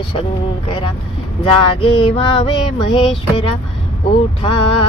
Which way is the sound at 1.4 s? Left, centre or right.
Left.